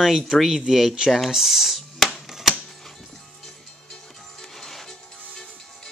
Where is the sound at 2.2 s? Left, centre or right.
Centre.